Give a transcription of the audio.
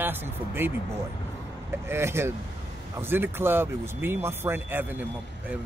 Casting for Baby Boy. And I was in the club. It was me, my friend Evan, and